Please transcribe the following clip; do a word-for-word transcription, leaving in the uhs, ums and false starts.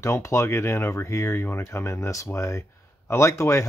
Don't plug it in over here. You want to come in this way. I like the way